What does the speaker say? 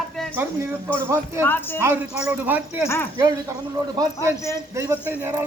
கரும்பு நிறத்தோடு பார்த்தேன், ஆறு காலோடு பார்த்தேன், ஏழு கரங்களோடு பார்த்தேன். தெய்வத்தை நேரால்.